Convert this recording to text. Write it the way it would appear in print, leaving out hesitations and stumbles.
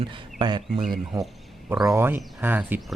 8650